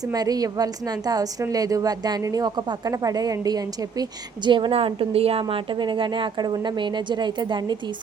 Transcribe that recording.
మరీ ఇవ్వాల్సినంత అవసరం లేదు, దానిని ఒక పక్కన పడేయండి అని చెప్పి జీవన అంటుంది. ఆ మాట వినగానే అక్కడ ఉన్న మేనేజర్ అయితే దాన్ని తీసుకు.